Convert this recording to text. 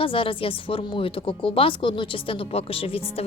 Зараз я сформую таку ковбаску, одну частину поки що відставляю.